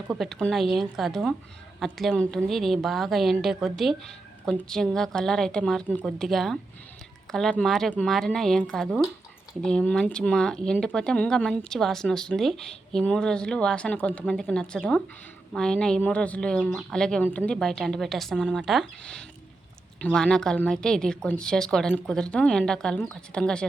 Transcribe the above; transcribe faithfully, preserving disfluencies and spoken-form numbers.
పెట్టుకున్నా ఏం కాదు, అట్లే ఉంటుంది. ఇది బాగా ఎండే కొద్దీ కొంచెంగా కలర్ అయితే మారుతుంది. కొద్దిగా కలర్ మారి మారినా ఏం కాదు. ఇది మంచి మా ఎండిపోతే ఇంకా మంచి వాసన వస్తుంది. ఈ మూడు రోజులు వాసన కొంతమందికి నచ్చదు. మా ఆయన ఈ మూడు రోజులు అలాగే ఉంటుంది, బయట ఎండబెట్టేస్తామన్నమాట. వానాకాలం అయితే ఇది కొంచెం చేసుకోవడానికి కుదరదు, ఎండాకాలం ఖచ్చితంగా.